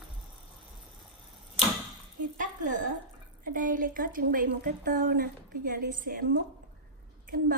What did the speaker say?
Ly tắt lửa. Ở đây Ly có chuẩn bị một cái tô nè. Bây giờ Ly sẽ múc canh bột.